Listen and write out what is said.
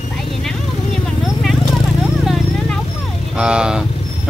Tại vì nắng cũng như bằng nước nắng đó mà nước lên nó nóng quá. À.